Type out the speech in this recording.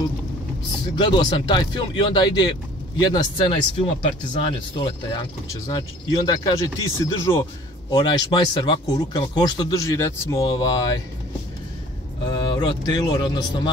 Gledao sam taj film i onda ide jedna scena iz filma Partizani od Stoleta Jankovića, znači, i onda kaže ti si držao onaj šmajser ovako u rukama, ko što drži recimo Rod Taylor, odnosno.